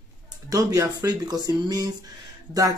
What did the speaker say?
Don't be afraid, because it means that.